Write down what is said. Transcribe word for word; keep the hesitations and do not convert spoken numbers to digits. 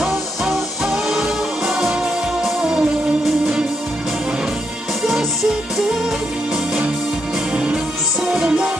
Oh, oh, oh, oh. Yes, you did. You said I love.